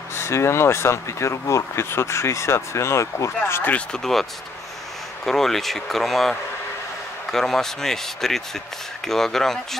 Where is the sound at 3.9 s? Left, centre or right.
Centre.